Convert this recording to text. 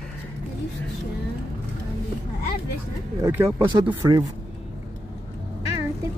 Cristiano. É, né? Aqui é a Praça do Frevo. Ah, tem.